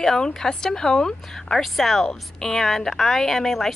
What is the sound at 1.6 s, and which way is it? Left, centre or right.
Speech, centre.